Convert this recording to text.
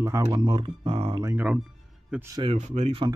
I'll have one more lying around. It's a very fun.